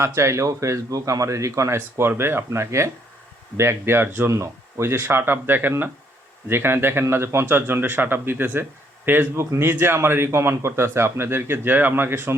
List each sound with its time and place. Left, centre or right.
0.0 s a man's voice: right
4.3 s a man's voice: right